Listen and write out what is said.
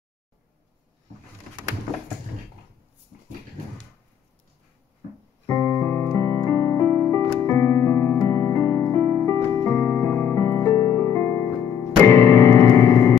(no speech)